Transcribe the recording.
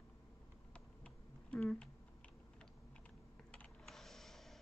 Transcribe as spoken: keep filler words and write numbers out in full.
Hmm.